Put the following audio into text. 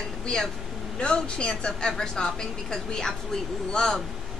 We have no chance of ever stopping because we absolutely love